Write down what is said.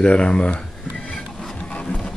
That I'm a.